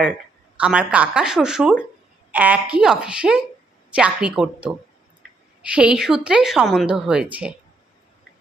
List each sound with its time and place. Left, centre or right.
0.6 s a woman's voice: centre